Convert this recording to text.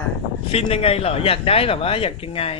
ฟินยังไงเหรออยากได้แบบว่าอยากยังไง